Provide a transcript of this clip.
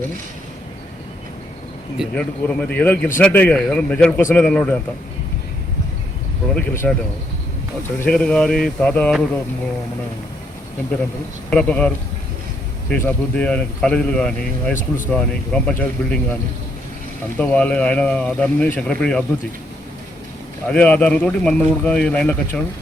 కానీ majority quorum అయితే ఏదో గెలిచినట్టే ఇక, ఏదో మెజారిటీ కోసమే దానిలో ఉంటుంది అంత. ఇప్పుడు వరకు గెలిచినట్టే. చంద్రశేఖర్ గారి తాతగారు మన ఏం పేరు అంటారు, శంకరప్ప గారు చేసిన అభివృద్ధి, ఆయన కాలేజీలు కానీ, హై స్కూల్స్ కానీ, గ్రామ పంచాయతీ బిల్డింగ్ కానీ అంతా వాళ్ళ ఆయన ఆధారమే శంకరపల్లి అభివృద్ధి. అదే ఆధారంతో మనం కూడా ఈ లైన్లోకి వచ్చాడు.